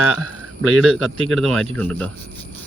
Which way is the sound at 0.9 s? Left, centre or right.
Right.